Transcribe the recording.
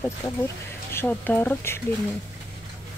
Պետք է որ շատ դառը չլինի։